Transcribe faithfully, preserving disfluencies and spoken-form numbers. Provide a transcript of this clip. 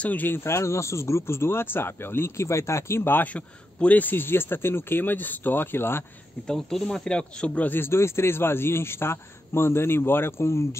De entrar nos nossos grupos do WhatsApp. O link vai estar aqui embaixo. Por esses dias está tendo queima de estoque lá. Então todo o material que sobrou, às vezes dois, três vasinhos, a gente está mandando embora com